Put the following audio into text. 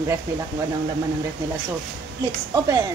Ref nila, kung ano ang laman ng ref nila. So, let's open!